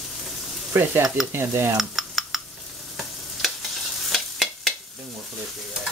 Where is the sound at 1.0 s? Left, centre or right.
Centre.